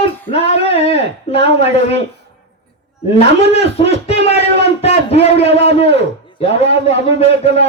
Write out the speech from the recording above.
ನಾವೇ. ನಾವು ಮಾಡೇವಿ. ನಮ್ಮನ್ನ ಸೃಷ್ಟಿ ಮಾಡಿರುವಂತ ದೇವ್ರು ಯಾವಾಗ? ಯಾವಾಗ ಅದು ಬೇಕಲ್ಲ.